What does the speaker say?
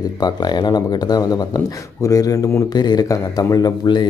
எதிர்பார்க்கலாம். ஏன்னா நம்மக்கிட்ட தான் வந்து பார்த்தோம்னா ஒரு 2-3 பேர் இருக்காங்க தமிழ் டப்புல.